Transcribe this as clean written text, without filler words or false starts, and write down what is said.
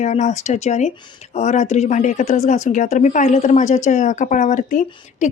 नाश्त्याची आणि रात्रीची भांडी एकत्रच घासून घ्या. तर मी पाहिलं तर माझ्या कपाळावरती.